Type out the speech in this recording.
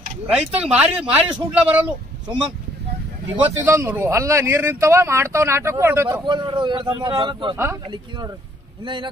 ರೈತಗೆ ಮಾರಿ ಮಾರಿ ಸುಡ್ಲ ಬರಲ್ಲ ಸುಮ್ಮನ್. ಇವತ್ತಿದೊಂದು ಹೊಲ ನೀರ್ ನಿಂತವ ಮಾಡ್ತಾವ ನಾಟಕ ಹೊಂಟೋಯ್ತಾವ. ಅಲ್ಲಿ ನೋಡ್ರಿ. ಇನ್ನ.